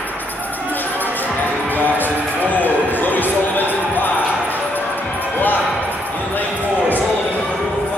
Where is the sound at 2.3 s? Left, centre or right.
Left.